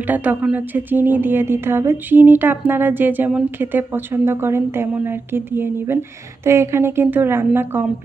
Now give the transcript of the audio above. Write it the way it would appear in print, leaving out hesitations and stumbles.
তখন হচ্ছে চিনি দিয়ে দিতে হবে। চিনিটা আপনারা যে যেমন খেতে পছন্দ করেন তেমন আর কি দিয়ে নেবেন। তো এখানে কিন্তু রান্না কমপ্লিট।